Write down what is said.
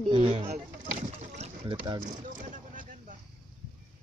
Ano? Litag.